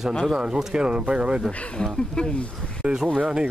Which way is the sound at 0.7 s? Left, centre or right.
Right.